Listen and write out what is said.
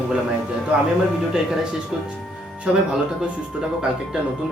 মঙ্গলা মায়ের জয়। তো আমি আমার ভিডিওটা এখানে শেষ করছি। সবাই ভালো থাকো, সুস্থ থাকো। কালকে একটা নতুন।